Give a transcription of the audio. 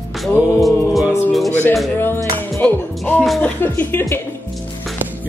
Oh, I'm smooth with it. Chevron. Oh. Oh, you hit me.